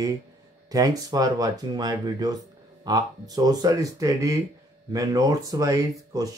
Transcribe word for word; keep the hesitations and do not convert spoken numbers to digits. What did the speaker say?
Thanks for watching my videos. Social study में notes wise question.